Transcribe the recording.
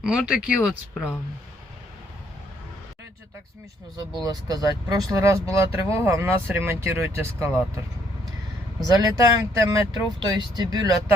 Ну, такі от справи. До речі, так смішно, забула сказати. Прошлый раз була тривога, в нас ремонтують ескалатор. Залітаємо в те метро, в той вестибюль, а там.